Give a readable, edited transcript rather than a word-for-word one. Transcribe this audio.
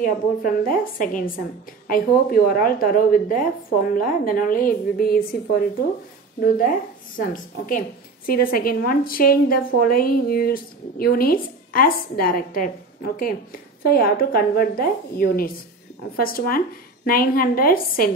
About from the second sum. I hope you are all thorough with the formula, then only it will be easy for you to do the sums. Okay, see the second one, change the following units as directed. Okay, so you have to convert the units. First one, 900 cm.